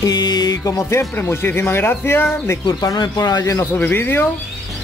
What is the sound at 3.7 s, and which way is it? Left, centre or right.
Speech, left.